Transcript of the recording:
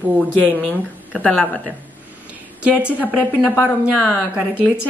Gaming, καταλάβατε. Και έτσι θα πρέπει να πάρω μια καρεκλίτσα.